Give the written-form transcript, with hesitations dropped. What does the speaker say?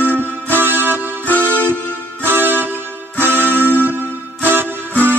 (no speech)